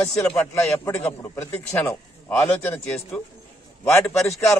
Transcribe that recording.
సమస్యల పట్ల ఎప్పటికప్పుడు ప్రతి క్షణం ఆలోచన చేస్తూ వాటి పరిష్కారం.